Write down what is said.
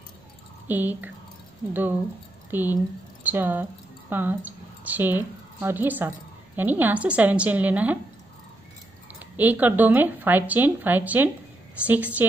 1 2 3 4 5 6 और ये 7, यानी यहाँ से 7 चेन लेना है। 1 और 2 में 5 chain, 5 chain, 6 chain.